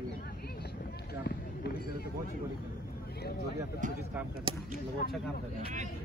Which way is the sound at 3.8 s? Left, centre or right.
Right.